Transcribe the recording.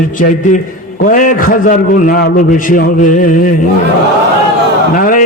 চাইতে কয়েক হাজার গুণ আলো বেশি হবে। নারে।